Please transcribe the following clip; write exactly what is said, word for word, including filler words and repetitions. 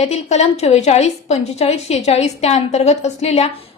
यातील कलम चव्वेचाळीस, पंचेचाळीस, शेहेचाळीस त्या अंतर्गत असलेल्या.